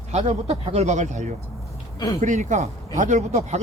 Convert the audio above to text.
4절부터 바글바글 달려. 그러니까 4절부터 바글.